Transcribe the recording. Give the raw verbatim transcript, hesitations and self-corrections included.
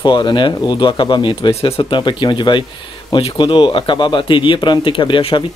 Fora, né? O do acabamento. Vai ser essa tampa aqui onde vai, onde quando acabar a bateria, para não ter que abrir a chave.